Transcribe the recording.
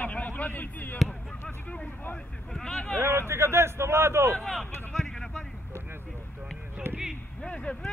Evo ti ga desno, Vlado!